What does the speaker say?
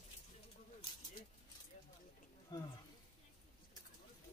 हाँ।